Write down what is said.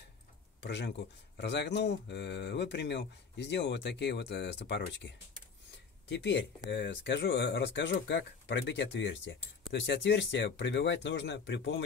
Пружинку разогнул, выпрямил и сделал вот такие вот стопорочки. Теперь расскажу, как пробить отверстие. То есть отверстие пробивать нужно при помощи